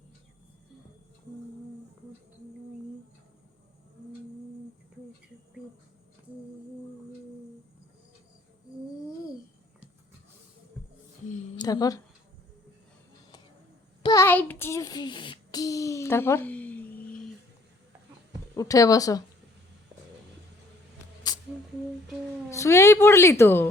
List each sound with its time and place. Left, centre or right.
11.5 s speech: centre
14.0 s child singing: centre
18.5 s a woman's voice: centre
22.4 s a woman's voice: centre